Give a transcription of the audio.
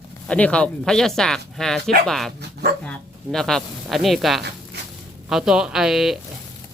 อันนี้เขาพยาศาก50 บาท นะครับ อันนี้ก็ เขาตัวไอ